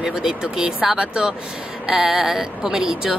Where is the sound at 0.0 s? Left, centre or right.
Centre.